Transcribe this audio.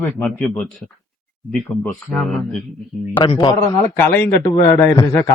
மக்கி போச்சு, டீகம்போஸ். ஆரம்பிப்போம். போடுறதுனால களையும் கட்டுப்பாடாயிருது சார்.